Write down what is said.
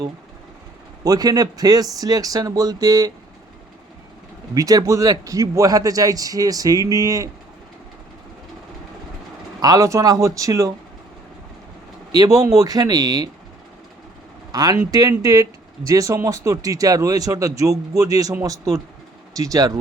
ওইখানে fresh selection বলতে বিচারপতিরা কী বোঝাতে চাইছে সেই নিয়ে আলোচনা হচ্ছিল এবং ওখানে আনটেন্টেড যে সমস্ত টিচার রয়েছে, অর্থাৎ যোগ্য যে সমস্ত টিচার।